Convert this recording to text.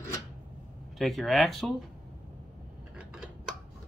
Take your axle.